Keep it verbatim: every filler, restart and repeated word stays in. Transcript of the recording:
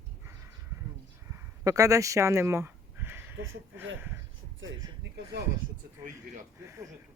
Поки доща нема. То щоб уже, щоб це, щоб не казала, що це твої грядки. Я теж тут.